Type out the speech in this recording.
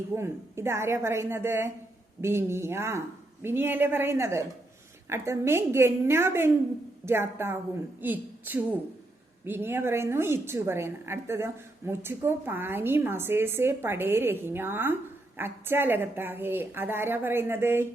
ഹും. ഇതാരാ പറയുന്നത്? ബിനിയ. ബിനിയല്ലേ പറയുന്നത്? അടുത്ത മേ ഗന്ന ബൻ ജാത്താ ഹും ഇച്ചു. ബിനിയ പറയുന്നു, ഇച്ചു പറയുന്നു. അടുത്തത് മുച്ച്കോ പാനി മസേസേ പടേ രഹിന അച്ചാ ലഗത്താ ഹേ. അതാരാ പറയുന്നത്?